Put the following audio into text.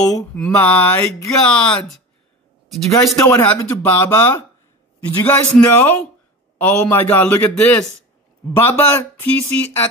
Oh my god! Did you guys know what happened to Baba? Did you guys know? Oh my god, look at this. Baba TC at